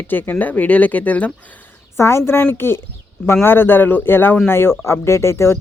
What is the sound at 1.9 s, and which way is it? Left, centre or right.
Speech, left.